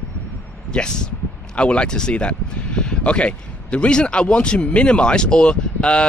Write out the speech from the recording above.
Yes, I would like to see that. Okay, the reason I want to minimize or